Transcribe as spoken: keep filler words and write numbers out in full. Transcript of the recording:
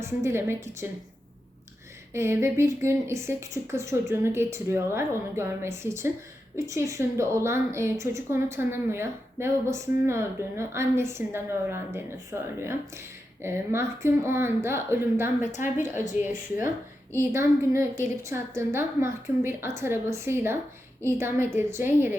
Dilemek için. E, ve bir gün ise küçük kız çocuğunu getiriyorlar onu görmesi için. üç yaşında olan e, çocuk onu tanımıyor ve babasının öldüğünü annesinden öğrendiğini söylüyor. E, mahkum o anda ölümden beter bir acı yaşıyor. İdam günü gelip çattığında mahkum bir at arabasıyla idam edileceği yere